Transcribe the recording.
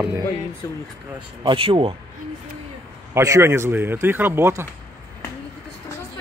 Боимся у них спрашивать. А чего? Они злые. А чего они злые? Это их работа.